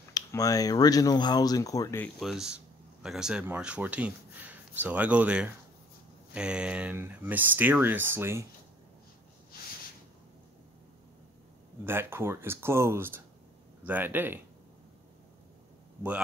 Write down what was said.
My original housing court date was, like I said, March 14th. So I go there, and mysteriously, that court is closed that day. But